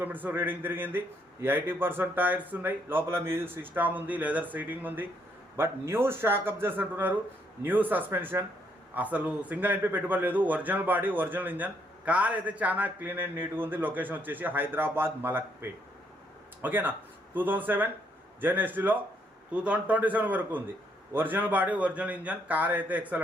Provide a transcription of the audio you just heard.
Kilometres reading తిరిగింది. 80% tyres ఉన్నాయి. లోపల మ్యూజిక్ సిస్టమ్ ఉంది, లెదర్ సీటింగ్ ఉంది. But new shock absorbers అంటున్నారు, న్యూ సస్పెన్షన్. అసలు సింగిల్ ఎన్పి పెట్టుబడి లేదు. Original body, original engine. Car అయితే చాలా క్లీన్ అండ్ నీట్గా ఉంది. లొకేషన్ వచ్చేసి హైదరాబాద్ మలక్పేట్, ఓకేనా? 2007 జెన్ ఎస్టిలో, 2027 వరకు ఉంది. Original body, original engine. Car అయితే ఎక్సలెంట్.